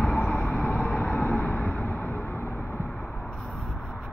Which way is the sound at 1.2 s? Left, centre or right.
Left.